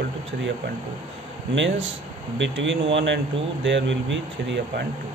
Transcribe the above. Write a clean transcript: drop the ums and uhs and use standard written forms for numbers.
To 3 upon 2, means between 1 and 2 there will be 3 upon 2.